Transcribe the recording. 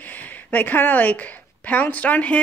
Like kind of like pounced on him.